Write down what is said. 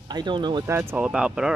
I don't know what that's all about, but all